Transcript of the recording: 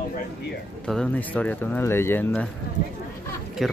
Toda una historia, toda una leyenda. Qué